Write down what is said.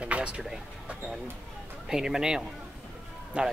Yesterday. I painted my nail. Not